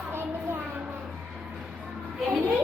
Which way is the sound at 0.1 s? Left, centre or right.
Right.